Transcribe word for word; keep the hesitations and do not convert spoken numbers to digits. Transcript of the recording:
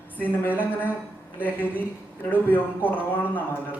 സിനിമയിൽ അങ്ങനെ ലഹരിയുടെ ഉപയോഗം കുറവാണെന്നാണോ അതിന്റെ?